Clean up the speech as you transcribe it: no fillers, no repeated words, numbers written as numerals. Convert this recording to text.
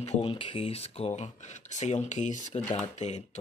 Phone case ko. Kasi yung case ko dati, ito.